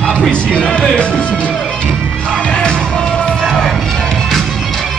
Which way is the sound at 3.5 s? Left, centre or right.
Centre.